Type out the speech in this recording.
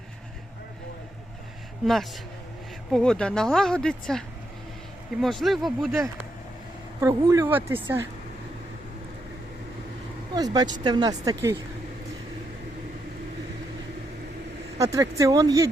У нас погода налагодиться і, можливо, буде прогулюватися. Ось, бачите, в нас такий атракціон є.